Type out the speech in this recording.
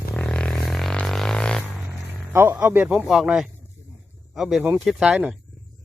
เอาเบ็ดผมออกหน่อย เอาเบ็ดผมชิดซ้ายหน่อย